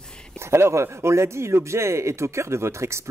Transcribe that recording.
Alors, on l'a dit, l'objet est au cœur de votre exploration.